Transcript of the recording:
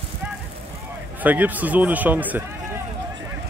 Vergibst du so eine Chance?